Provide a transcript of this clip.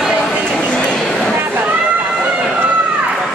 Crap out of the workout over and over.